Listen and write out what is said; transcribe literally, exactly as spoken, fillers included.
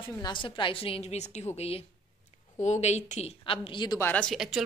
काफ़ी मुनासिब price range भी इसकी हो गई है, हो गई थी। अब ये दोबारा से एक्चुअल।